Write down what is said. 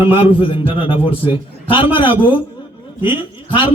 মার উপরে জানি টাটাটা পড়ছে। কার মারে আবু? কি? কার?